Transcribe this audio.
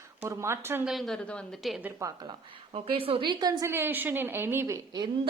ஒரு மாற்றங்கள்ங்கிறது வந்துட்டு எதிர்பார்க்கலாம். Okay, so reconciliation in any way, எந்த